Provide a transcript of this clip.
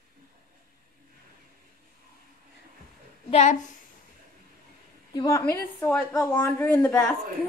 Dad, do you want me to sort the laundry in the basket?